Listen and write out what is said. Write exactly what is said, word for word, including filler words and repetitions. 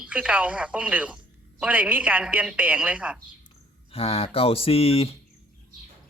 คือเก่าค่ะคงเดิมบ่ได้มีการเปลี่ยนแปลงเลยค่ะ ห้าเก้าสี่